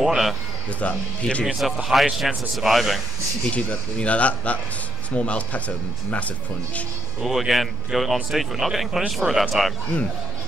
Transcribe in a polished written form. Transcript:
Corner. With that Pichu giving yourself the highest chance of surviving. Pichu, I mean, that small mouse packs a massive punch. Oh, again, going on stage, but not getting punished for it that time.